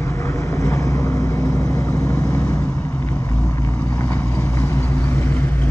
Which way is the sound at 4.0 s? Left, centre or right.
Left.